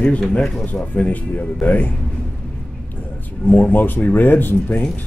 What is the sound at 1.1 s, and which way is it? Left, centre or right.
Speech, left.